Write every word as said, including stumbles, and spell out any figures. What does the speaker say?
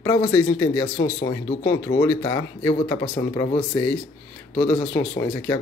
Para vocês entenderem as funções do controle, tá? Eu vou estar passando para vocês todas as funções aqui.